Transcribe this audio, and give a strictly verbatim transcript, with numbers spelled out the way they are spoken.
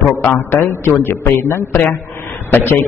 ភោគអស់ទៅ ជួនជាពេលហ្នឹង ព្រះបច្ចេក